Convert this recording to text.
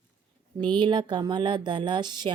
నీలకమలదళ.